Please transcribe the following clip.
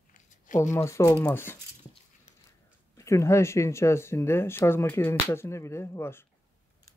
Olmazsa olmaz. Bütün her şeyin içerisinde, şarj makinenin içerisinde bile var.